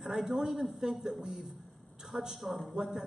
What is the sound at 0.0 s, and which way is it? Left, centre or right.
A man's voice, centre.